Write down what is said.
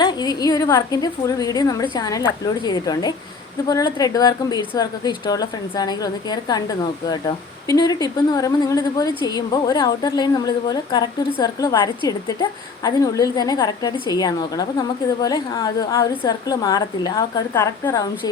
ഇത് ഈ ഒരു വർക്കിന്റെ ഫുൾ വീഡിയോ നമ്മുടെ ചാനലിൽ അപ്ലോഡ് ചെയ്തിട്ടുണ്ട്. ഇതുപോലുള്ള ത്രെഡ് വർക്കും ബീഡ്സ് വർക്കൊക്കെ ഇഷ്ടമുള്ള ഫ്രണ്ട്സ് ആണെങ്കിൽ ഒന്ന് കയറി കണ്ടു നോക്കുക കേട്ടോ. പിന്നെ ഒരു ടിപ്പ് എന്ന് പറയുമ്പോൾ, നിങ്ങളിതുപോലെ ചെയ്യുമ്പോൾ ഒരു ഔട്ടർ ലൈൻ നമ്മളിതുപോലെ കറക്റ്റ് ഒരു സർക്കിൾ വരച്ചെടുത്തിട്ട് അതിനുള്ളിൽ തന്നെ കറക്റ്റായിട്ട് ചെയ്യാൻ നോക്കണം. അപ്പോൾ നമുക്കിതുപോലെ ആ ഒരു സർക്കിൾ മാറത്തില്ല, ആ ഒരു കറക്റ്റ് റൗണ്ട്.